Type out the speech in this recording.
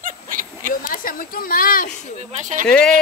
Meu macho é muito macho. Meu macho é...